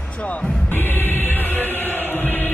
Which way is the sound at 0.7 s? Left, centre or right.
Left.